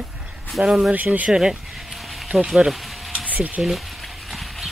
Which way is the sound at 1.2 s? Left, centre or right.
Centre.